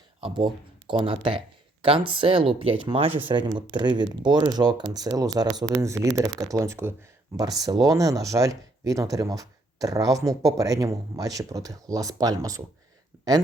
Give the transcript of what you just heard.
Або Конате. Канселу 5 матчів, в середньому 3 відбори. Жоао Канселу зараз один з лідерів каталонської Барселони. На жаль, він отримав травму в попередньому матчі проти Лас Пальмасу.